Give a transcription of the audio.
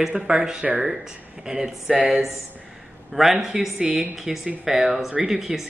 Here's the first shirt, and it says, Run QC, QC fails, redo QC.